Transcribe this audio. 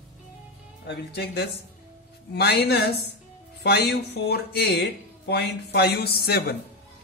I will check this. Minus 548.57.